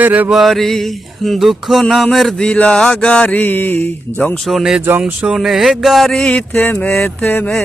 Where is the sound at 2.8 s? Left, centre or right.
Centre.